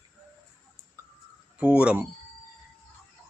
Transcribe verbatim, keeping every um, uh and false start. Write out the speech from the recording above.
Pooram.